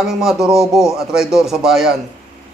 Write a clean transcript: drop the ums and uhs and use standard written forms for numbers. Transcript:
Mga dorobo at traidor sa bayan.